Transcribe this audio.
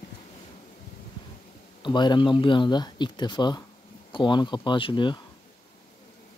Bayramdan bu yana da ilk defa kovanın kapağı açılıyor.